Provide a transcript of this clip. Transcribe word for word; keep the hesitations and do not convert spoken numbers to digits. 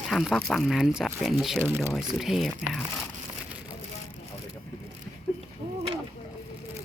ทางฝากฝั่งนั้นจะเป็นเชิงดอยสุเทพนะคะ